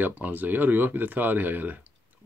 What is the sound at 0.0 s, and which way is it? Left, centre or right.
Speech, right.